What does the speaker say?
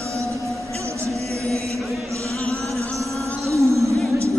LJ.